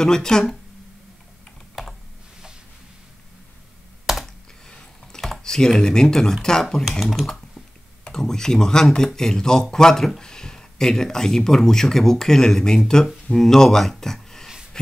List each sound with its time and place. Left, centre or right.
0.0 s speech: centre
4.0 s computer keyboard: centre
4.6 s a sound: centre
5.4 s speech: centre